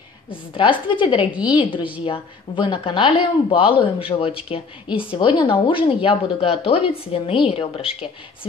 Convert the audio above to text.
Здравствуйте, дорогие друзья! Вы на канале Балуем Животики. И сегодня на ужин я буду готовить свиные ребрышки.